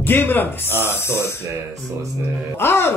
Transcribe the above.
ゲームなんです。ああ、そうですね。そうですね。アー